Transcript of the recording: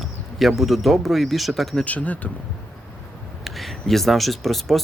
Я буду доброю і більше так не чинитиму. Дізнавшись про спосіб,